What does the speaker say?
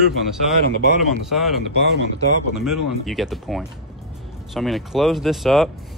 Roof, on the side, on the bottom, on the side, on the bottom, on the top, on the middle, and you get the point. So I'm going to close this up.